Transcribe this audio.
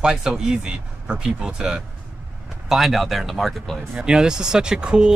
Quite so easy for people to find out there in the marketplace. You know, this is such a cool